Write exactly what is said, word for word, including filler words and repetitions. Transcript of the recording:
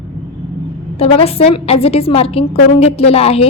तर बघा, same as it is marking करून घेतलेलं आहे.